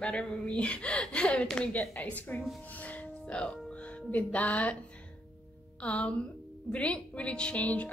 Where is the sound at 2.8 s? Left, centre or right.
Left.